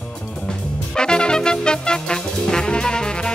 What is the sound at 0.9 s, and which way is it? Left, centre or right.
Music, centre.